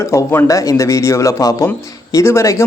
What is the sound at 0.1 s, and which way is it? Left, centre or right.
A man's voice, left.